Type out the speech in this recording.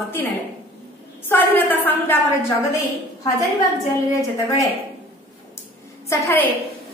ନେଲେ। ସ୍ୱାଧୀନତା ସଂଗ୍ରାମରେ ଯୋଗଦେଇ ହଜାରିବାଗ ଜେଲରେ ଯେତେବେଳେ ସେଠାରେ।